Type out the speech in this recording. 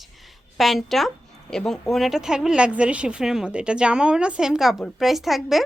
প্যান্টটা এবং ওড়নাটা থাকবে লাক্সারি শিফনের মধ্যে। এটা জামা ওড়না সেম কাপড়। প্রাইস থাকবে।